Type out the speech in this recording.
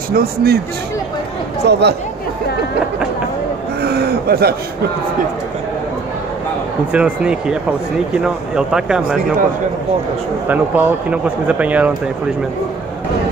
Não snitch. Saudade. Mas acho Conheceram o Sneaky? Epá, o Sneaky não. Ele está cá, mas não está no palco e não conseguimos apanhar ontem, infelizmente.